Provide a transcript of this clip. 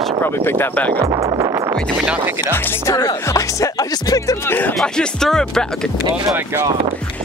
Should probably pick that bag up. Wait, did we not pick it up? I just threw it. I said I just picked it. I just threw it back. Okay. Oh my god.